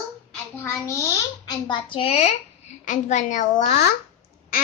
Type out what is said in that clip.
and honey and butter and vanilla.